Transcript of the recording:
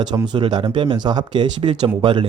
점수를 나름 빼면서 합계 11.5바를.